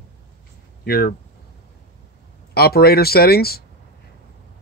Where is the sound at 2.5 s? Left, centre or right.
Left.